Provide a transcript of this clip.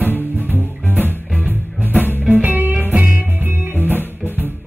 (no speech)